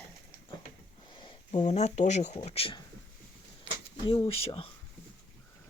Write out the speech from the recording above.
Бо вона теж хоче. І усе.